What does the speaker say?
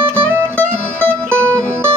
(no speech)